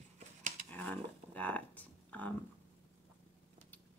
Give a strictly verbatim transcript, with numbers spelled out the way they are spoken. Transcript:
And that um,